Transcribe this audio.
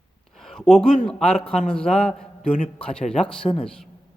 O gün arkanıza dönüp kaçacaksınız.